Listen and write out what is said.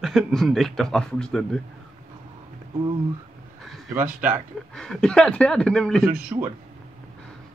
Nægter bare fuldstændig. Det er bare stærkt. Ja, det er det nemlig. Og så er det surt.